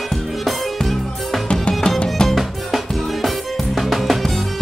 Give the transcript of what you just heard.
(no speech)